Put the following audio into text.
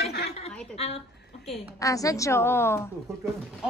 Ah, ito. Ah, okay. Ah, Sancho, oh.